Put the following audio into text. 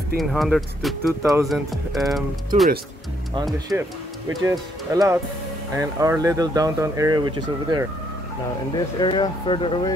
1,500 to 2,000 tourists on the ship, which is a lot, and our little downtown area, which is over there. Now in this area further away,